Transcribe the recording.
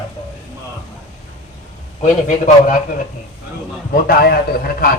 કોઈને ભેદભાવ રાખ્યો નથી. મોટા આયા તો હરખા.